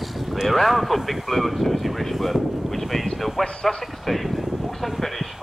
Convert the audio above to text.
Clear hour for Big Blue and Susie Rishworth, which means the West Sussex team also finish.